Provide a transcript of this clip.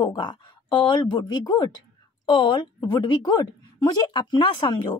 होगा। All would be good, all would be good. मुझे अपना समझो।